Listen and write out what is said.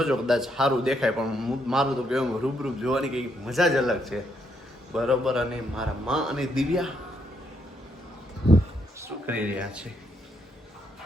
જો કદાચ સારું દેખાય, પણ મારું તો કહેવું રૂબરૂ જોવાની કંઈક મજા જ અલગ છે, બરોબર? અને મારા માં અને દિવ્યા શું કરી રહ્યા છે?